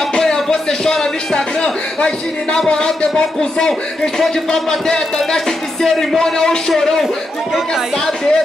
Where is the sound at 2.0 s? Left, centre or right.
Centre.